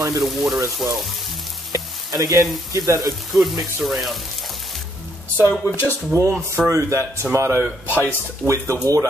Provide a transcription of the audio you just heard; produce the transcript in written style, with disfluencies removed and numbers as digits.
Bit of water as well. And again, give that a good mix around. So we've just warmed through that tomato paste with the water.